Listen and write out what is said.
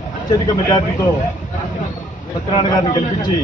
అత్యధిక మెజార్టీతో సత్యనారాయణ గారిని గెలిపించి.